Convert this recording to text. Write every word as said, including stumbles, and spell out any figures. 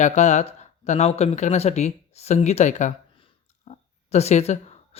या काळात तणाव कमी करण्यासाठी संगीत ऐका. तसेच.